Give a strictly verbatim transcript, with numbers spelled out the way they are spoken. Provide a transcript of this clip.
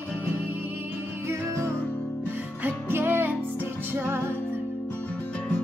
You against each other.